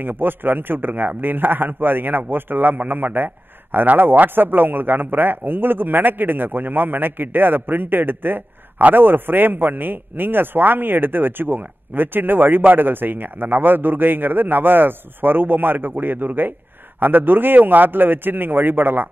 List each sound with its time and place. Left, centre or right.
0.0 s a man's voice: right